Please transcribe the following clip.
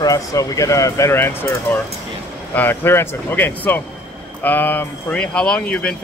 For us, so we get a better answer or clear answer. Okay, so for me, how long you've been